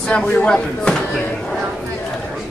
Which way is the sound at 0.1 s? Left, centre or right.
Centre.